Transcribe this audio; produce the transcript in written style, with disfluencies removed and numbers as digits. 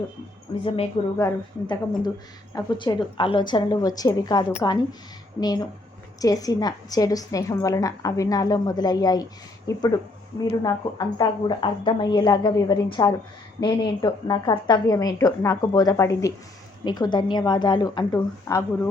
నిజమే గురువుగారు, ఇంతకుముందు నాకు చెడు ఆలోచనలు వచ్చేవి కాదు. కానీ నేను చేసిన చెడు స్నేహం వలన అవి నాలో మొదలయ్యాయి. ఇప్పుడు మీరు నాకు అంతా కూడా అర్థమయ్యేలాగా వివరించారు. నేనేంటో, నా కర్తవ్యం ఏంటో నాకు బోధపడింది. మీకు ధన్యవాదాలు అంటూ ఆ గురువు.